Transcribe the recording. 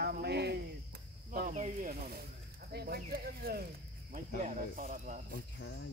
មេតំ ទៅវានោះមិនធ្លាក់ដល់ថតអត់បាន បងឆា។